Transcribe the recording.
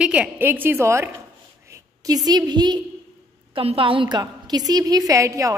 ठीक है, एक चीज़ और, किसी भी कंपाउंड का, किसी भी फैट या